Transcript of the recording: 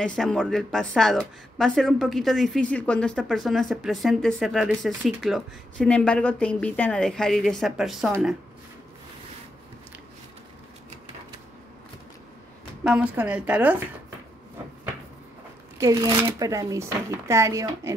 Ese amor del pasado. Va a ser un poquito difícil cuando esta persona se presente cerrar ese ciclo. Sin embargo, te invitan a dejar ir esa persona. Vamos con el tarot que viene para mi Sagitario en